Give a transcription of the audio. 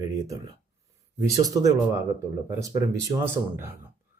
കഴിയത്തുള്ളൂ, വിശ്വസ്തത ഉളവാകത്തുള്ളൂ, പരസ്പരം വിശ്വാസമുണ്ടാകും.